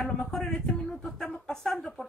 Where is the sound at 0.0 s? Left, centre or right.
Centre.